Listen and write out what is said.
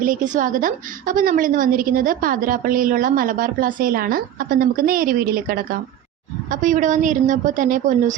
ലേക്ക് സ്വാഗതം. അപ്പം നമ്മളിന്ന് വന്നിരിക്കുന്നത് പാതിരാപ്പള്ളിയിലുള്ള മലബാർ പ്ലാസയിലാണ്. അപ്പം നമുക്ക് നേരെ വീഡിയോയിലേക്ക് കടക്കാം. അപ്പോൾ ഇവിടെ വന്ന് ഇരുന്നപ്പോൾ തന്നെ പൊന്നൂസ്.